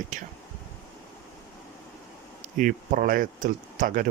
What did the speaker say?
ഈ പ്രളയത്തിൽ തകരും.